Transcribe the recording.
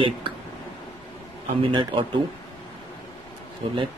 Take a minute or two. So let